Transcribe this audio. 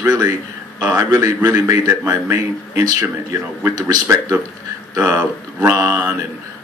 Really, I really, really made that my main instrument, you know, with the respect of Ron and